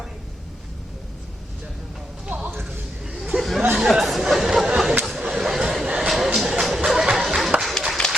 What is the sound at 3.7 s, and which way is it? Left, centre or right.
Chatter, centre.